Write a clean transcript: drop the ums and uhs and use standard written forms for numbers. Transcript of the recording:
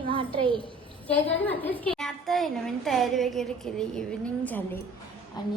आता आहे ना, मी तयारी वगैरे केली, इव्हिनिंग झाली आणि.